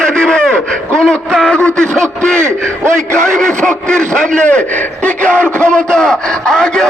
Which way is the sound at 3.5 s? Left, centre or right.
Centre.